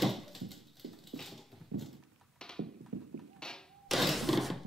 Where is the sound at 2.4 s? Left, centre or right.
Centre.